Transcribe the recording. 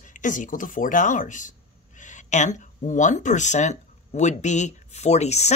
is equal to $4. And 1% would be 40 cents.